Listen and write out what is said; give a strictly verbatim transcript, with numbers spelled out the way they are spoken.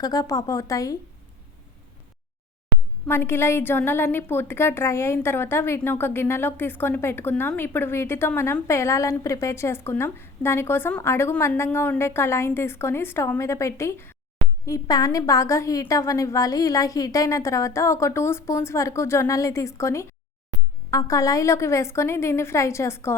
చక్కగా పాప్ అవుతాయి. మనకి ఇలా ఈ జొన్నలన్నీ పూర్తిగా డ్రై అయిన తర్వాత వీటిని ఒక గిన్నెలోకి తీసుకొని పెట్టుకుందాం. ఇప్పుడు వీటితో మనం పేలాలను ప్రిపేర్ చేసుకుందాం. దానికోసం అడుగు మందంగా ఉండే కళాయిని తీసుకొని స్టవ్ మీద పెట్టి ఈ ప్యాన్ని బాగా హీట్ అవ్వనివ్వాలి. ఇలా హీట్ అయిన తర్వాత ఒక టూ స్పూన్స్ వరకు జొన్నల్ని తీసుకొని ఆ కళాయిలోకి వేసుకొని దీన్ని ఫ్రై చేసుకోవాలి.